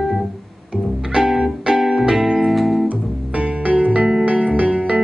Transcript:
(no speech)